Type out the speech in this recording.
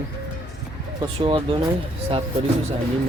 કશો વાંધો નહીં, સાફ કરીશું સાંજે.